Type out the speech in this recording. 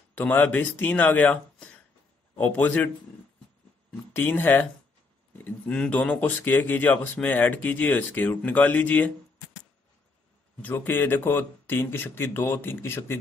तो हमारा बेस 3 आ गया, ऑपोजिट 3 है, इन दोनों को स्क्वायर कीजिए, आपस में ऐड कीजिए, स्क्वायर रूट निकाल लीजिए, जो कि देखो 3 की शक्ति 2, 3 की शक्ति।